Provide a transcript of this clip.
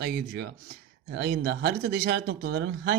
Gidiyor. Ayında haritada işaret noktaların hangi